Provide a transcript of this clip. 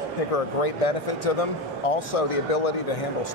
I think are a great benefit to them. Also, the ability to handle